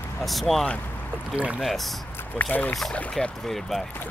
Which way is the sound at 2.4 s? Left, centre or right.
Left.